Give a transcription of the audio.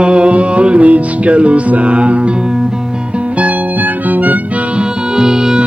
Rolniczkę Lusa.